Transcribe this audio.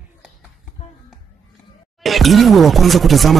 Ili uwe wa kwanza kutazama.